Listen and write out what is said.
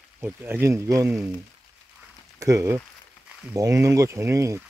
뭐 하긴 이건 그 먹는 거 전용이.